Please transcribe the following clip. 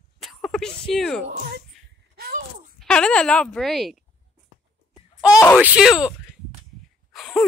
Oh shoot. How did that not break? Oh shoot! Oh.